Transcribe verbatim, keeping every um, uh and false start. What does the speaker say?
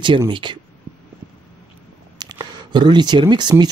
Thermique. ال relais thermique سميتو.